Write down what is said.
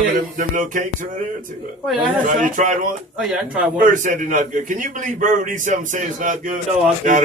Them little cakes right there, too. Oh, yeah, I had some. You tried one? Oh, yeah, I tried one. Bird said they're not good. Can you believe Bird would eat something and say it's not good? No, I can't.